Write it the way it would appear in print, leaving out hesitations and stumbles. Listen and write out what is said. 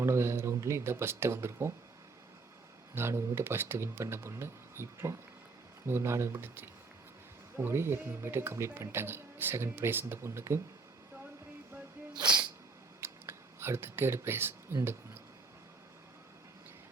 போன ரவுண்ட்லேயும் இதான் ஃபஸ்ட்டு வந்திருக்கும். 400 metre first win பண்ண பொண்ணு இப்போ 400 மீட்டர் ஓடி 800 மீட்டர் கம்ப்ளீட் பண்ணிட்டாங்க. செகண்ட் ப்ரைஸ் இந்த பொண்ணுக்கு. அடுத்து தேர்ட் ப்ரைஸ் இந்த பொண்ணு.